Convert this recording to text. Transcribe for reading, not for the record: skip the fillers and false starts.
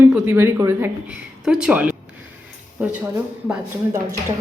আমি প্রতিবারই করে থাকি। তো চলো বাথরুমের দরজাটা।